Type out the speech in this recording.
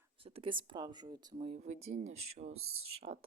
Все-таки справджуються мої видіння, що США.